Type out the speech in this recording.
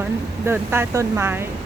เดินใต้ต้นไม้